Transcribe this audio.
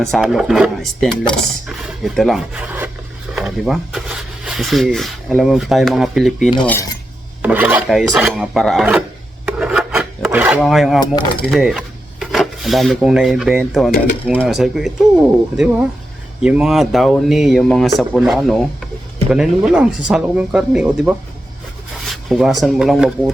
Salok na stainless. Ito lang. O, di ba? Kasi alam mo tayo mga Pilipino, magaling tayo sa mga paraan. Ito nga yung amo ko eh, kasi ang dami kong naimbento, ang dami kong sabi ko, ito, di ba? Yung mga downy, yung mga sabon na ano, ganin mo lang, sasalok mo yung karne, o di ba? Hugasan mo lang mabuti.